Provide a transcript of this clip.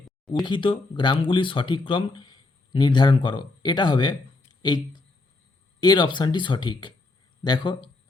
উল্লেখিত গ্রামগুলির সঠিক ক্রম নির্ধারণ করো। এটা হবে এই এর অপশানটি সঠিক। দেখো।